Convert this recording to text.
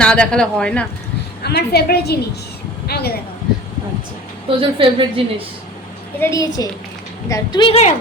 না দেখালে হয় না। আমার ফেভারিট জিনিস আমাকে দেখাও। আচ্ছা, তোদের ফেভারিট জিনিস। এটা দিয়েছে। দাঁড়াও, তুমি এখানে রাখো।